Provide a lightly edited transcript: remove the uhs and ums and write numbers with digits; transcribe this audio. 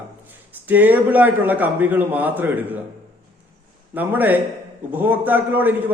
സ്റ്റേബിളായിട്ടുള്ള കമ്പികൾ മാത്രം എടുക്കുക. നമ്മുടെ ഉപഭോക്താക്കളോട് എനിക്ക്